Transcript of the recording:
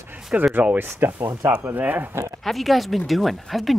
because there's always stuff on top of there. Have you guys been doing? I've been